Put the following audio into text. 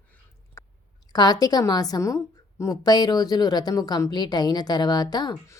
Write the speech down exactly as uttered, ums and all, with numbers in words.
కార్తీక మాసము ముప్పై రోజులు వ్రతము కంప్లీట్ అయిన తర్వాత.